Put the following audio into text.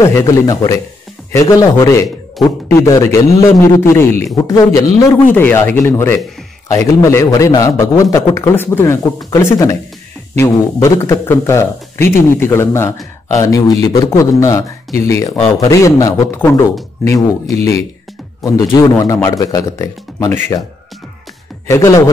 ಹೆಗಲಿನ ಹೊರೆ, ಹೆಗಲ ಹೊರೆ ಹುಟ್ಟಿದವರಿಗೆಲ್ಲ ಮೀರುತ್ತೀರೇ ಇಲ್ಲಿ. ಹುಟ್ಟಿದವ್ರಿಗೆಲ್ಲರಿಗೂ ಇದೆ ಆ ಹೆಗಲಿನ ಹೊರೆ. ಆ ಹೆಗಲ ಮೇಲೆ ಹೊರೆನ ಭಗವಂತ ಕೊಟ್ಟು ಕಳಿಸಿದ್ದಾನೆ. ನೀವು ಬದುಕತಕ್ಕಂಥ ರೀತಿ ನೀತಿಗಳನ್ನ, ನೀವು ಇಲ್ಲಿ ಬದುಕೋದನ್ನ, ಇಲ್ಲಿ ಆ ಹೊರೆಯನ್ನ ಹೊತ್ಕೊಂಡು ನೀವು ಇಲ್ಲಿ ಒಂದು ಜೀವನವನ್ನ ಮಾಡಬೇಕಾಗತ್ತೆ ಮನುಷ್ಯ. ಹೆಗಲ ಹೊರೆ.